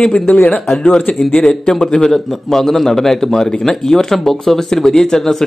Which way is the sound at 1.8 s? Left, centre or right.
Left.